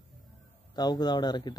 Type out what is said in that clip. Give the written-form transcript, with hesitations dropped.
തൗക്ക് അവിടെ ഇറക്കിയിട്ട്.